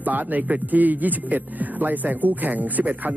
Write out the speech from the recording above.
ตาร์ทใน grid ที่ 21 ไล่แซงคู่แข่ง 11 คัน